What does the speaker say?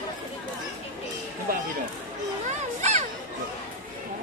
Numpak Vino.